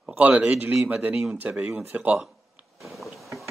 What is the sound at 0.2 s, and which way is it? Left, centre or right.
Speech, right.